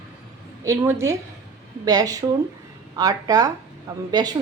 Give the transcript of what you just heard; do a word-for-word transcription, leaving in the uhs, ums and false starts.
এর মধ্যে বেসন, আটা, বেসন।